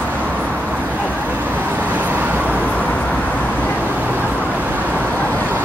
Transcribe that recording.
(no speech)